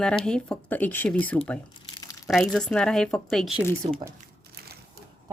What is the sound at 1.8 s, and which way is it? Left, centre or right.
Crumpling, centre.